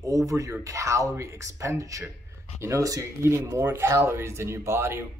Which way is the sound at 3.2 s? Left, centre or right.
Right.